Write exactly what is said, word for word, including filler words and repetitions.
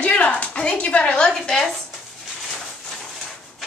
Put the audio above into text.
Judah, I think you better look at this.